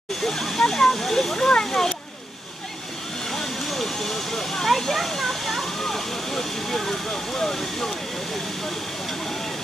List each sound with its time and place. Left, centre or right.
0.2 s a sound: centre
0.6 s speech: centre
3.3 s vehicle: centre
4.7 s speech: centre